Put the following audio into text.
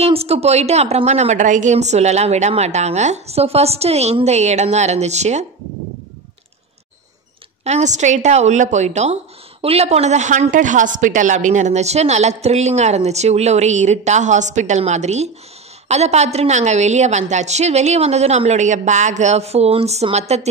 கேம்ஸ்க்கு போயிட்டு அப்புறமா நம்ம ட்ரை கேம்ஸ் உள்ளெல்லாம் விட மாட்டாங்க. ஸோ ஃபஸ்ட்டு இந்த இடம் தான் இருந்துச்சு. நாங்கள் ஸ்ட்ரெயிட்டாக உள்ளே போயிட்டோம். உள்ளே போனது ஹண்டட் ஹாஸ்பிட்டல் அப்படின்னு இருந்துச்சு. நல்லா த்ரில்லிங்காக இருந்துச்சு. உள்ளே ஒரே இருட்டாக ஹாஸ்பிட்டல் மாதிரி. அதை பார்த்துட்டு நாங்கள் வெளியே வந்தாச்சு. வெளியே வந்ததும் நம்மளுடைய பேகு, ஃபோன்ஸ், மற்ற.